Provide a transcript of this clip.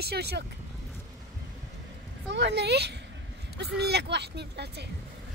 شو شوك صورنا إيه؟ بس نقول لك 1 2 3.